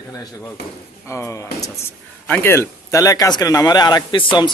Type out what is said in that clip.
এখানে এসে ঘর করবো। ও আচ্ছা আচ্ছা আঙ্কেল, তাহলে এক কাজ করেন, আমার আর এক পিস।